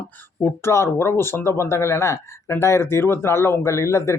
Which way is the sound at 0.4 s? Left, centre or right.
Left.